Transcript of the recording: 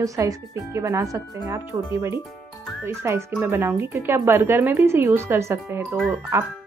उस साइज़ के टिक्के बना सकते हैं आप, छोटी बड़ी। तो इस साइज़ की मैं बनाऊंगी क्योंकि आप बर्गर में भी इसे यूज़ कर सकते हैं। तो आप।